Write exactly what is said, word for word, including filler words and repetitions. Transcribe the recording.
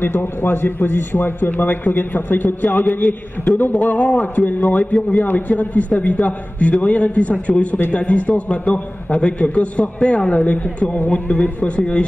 Est en troisième position actuellement avec Logan Fairtree qui a regagné de nombreux rangs actuellement. Et puis on vient avec Irenfis Tabita juste devant Irenfis Arcturus. On est à distance maintenant avec Cosfor Perle. Les concurrents vont une nouvelle fois se diriger.